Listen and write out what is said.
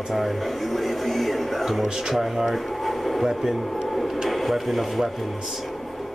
Time. UAV inbound. The most try-hard weapon of weapons.